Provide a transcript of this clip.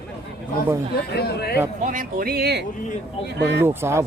มาเบิ่งครับ บ่แม่นตัวนี้ เบิ่งลูกสาว